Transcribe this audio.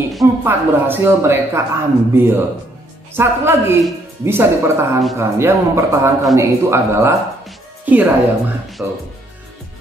4 berhasil mereka ambil. Satu lagi bisa dipertahankan. Yang mempertahankannya itu adalah Kira Yamato.